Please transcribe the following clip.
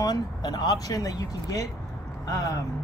An option that you can get.